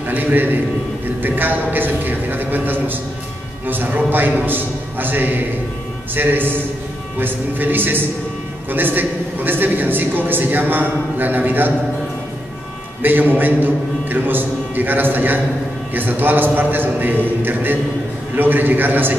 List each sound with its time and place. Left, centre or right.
0.1 s a man's voice: right
13.0 s a man's voice: right